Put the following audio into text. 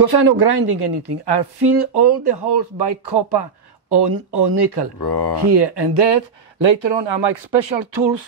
Because I'm not grinding anything. I fill all the holes by copper or nickel here, and that later on I make special tools.